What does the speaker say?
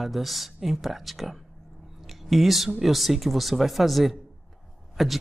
Em prática. E isso eu sei que você vai fazer.